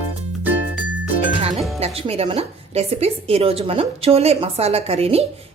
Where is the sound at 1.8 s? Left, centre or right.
Right.